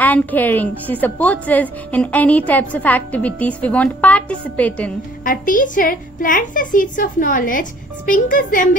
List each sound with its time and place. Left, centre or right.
0.0 s a woman's voice: centre
5.2 s a woman's voice: left